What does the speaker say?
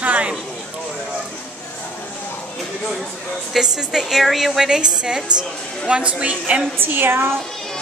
Time. This is the area where they sit. Once we empty out.